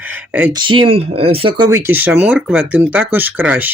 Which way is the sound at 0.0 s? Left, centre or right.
Centre.